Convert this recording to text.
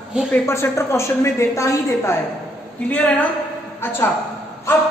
वो paper setter question में देता ही देता है। क्लियर है ना? अच्छा, अब।